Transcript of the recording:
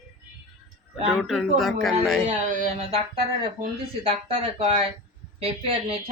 ওটা উঠানোর দরকার নাই। ডাক্তারের ফোন দিছি, ডাক্তারে কয় পেঁপে।